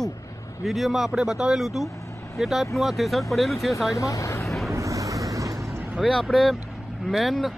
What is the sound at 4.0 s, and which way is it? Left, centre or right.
Speech, left.